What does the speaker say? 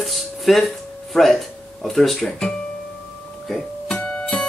Fifth fret of third string. Okay.